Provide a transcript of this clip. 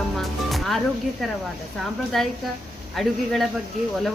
ನಮ್ಮ ಆರೋಗ್ಯಕರವಾದ ಸಾಂಪ್ರದಾಯಿಕ ಅಡುಗೆಗಳ ಬಗ್ಗೆ ಒಲವು.